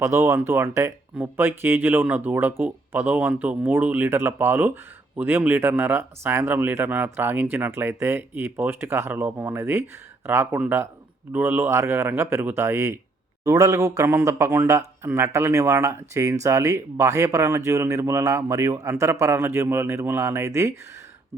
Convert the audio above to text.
10వ వంతు అంటే 30 కేజీలు ఉన్న దూడకు 10వ వంతు 3 లీటర్ల పాలు ఉదయం లీటర్న్నర, సాయంత్రం లీటర్న్నర త్రాగించినట్లయితే ఈ పౌష్టికాహార లోపం అనేది రాకుండా దూడలు ఆరోగ్యకరంగా పెరుగుతాయి. దూడలకు క్రమం తప్పకుండా నట్టల నివారణ చేయించాలి. బాహ్య పరాన్న జీవుల నిర్మూలన మరియు అంతర పరాన్న జీవుల నిర్మూలన అనేది.